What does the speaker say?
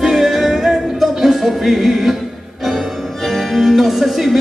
Viento puso fin. No sé si me